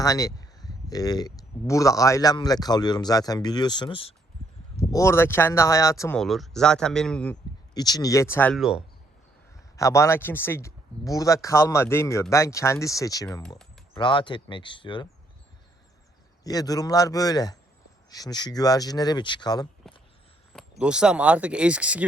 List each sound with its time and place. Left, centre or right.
0.0 s speech: centre
7.7 s speech: centre
9.7 s speech: centre
16.4 s speech: centre
19.9 s a sound: centre
20.5 s speech: centre